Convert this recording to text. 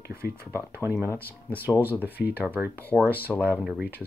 Your feet for about 20 minutes. The soles of the feet are very porous, so lavender reaches.